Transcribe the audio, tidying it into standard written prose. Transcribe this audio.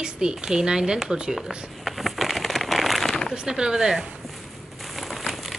Tasty Canine Dental Chews. Go sniff it over there.